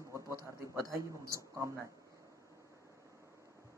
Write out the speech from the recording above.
बहुत बहुत हार्दिक बधाई एवं शुभकामनाएं।